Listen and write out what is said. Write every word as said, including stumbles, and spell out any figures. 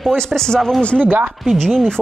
Depois precisávamos ligar pedindo informações.